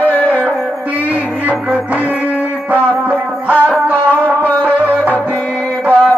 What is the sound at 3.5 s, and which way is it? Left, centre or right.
Music, left.